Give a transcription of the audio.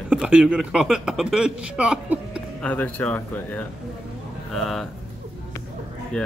I thought you were going to call it other chocolate. Other chocolate, yeah. Yeah.